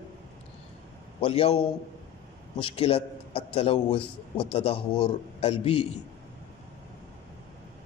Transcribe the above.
واليوم مشكلة التلوث والتدهور البيئي.